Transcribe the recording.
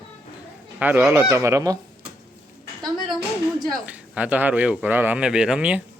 સારું, હાલો તમે રમો. તમે રમો, હું જાઉં. હા તો સારું, એવું કરો, હાલો અમે બે રમીએ.